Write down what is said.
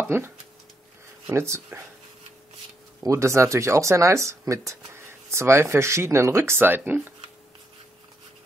Und jetzt... Oh, das ist natürlich auch sehr nice. Mit zwei verschiedenen Rückseiten.